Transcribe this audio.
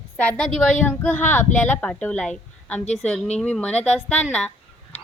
साधना दिवाळी अंक हा आपल्याला पाठवला आहे. आमचे सर नेहमी म्हणत असताना.